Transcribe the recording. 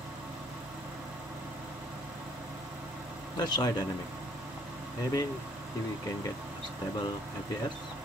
Let's try dynamic. Maybe if we can get a stable FPS.